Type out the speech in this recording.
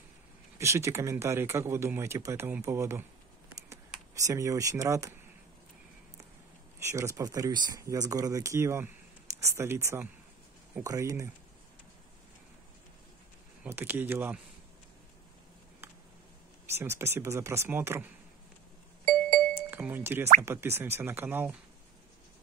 Пишите комментарии, как вы думаете по этому поводу. Всем я очень рад. Еще раз повторюсь, я с города Киева, столица Украины. Вот такие дела. Всем спасибо за просмотр. Кому интересно, подписываемся на канал.